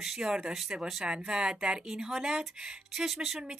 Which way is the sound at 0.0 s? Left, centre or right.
Centre.